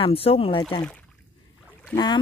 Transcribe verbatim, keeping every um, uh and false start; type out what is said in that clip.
ำส่งเลยจ้ะ น้ำ